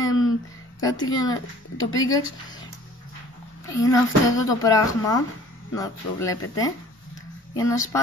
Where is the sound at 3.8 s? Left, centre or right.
Centre.